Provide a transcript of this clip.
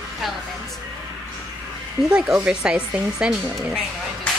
Element. You like oversized things anyways. I know, I do.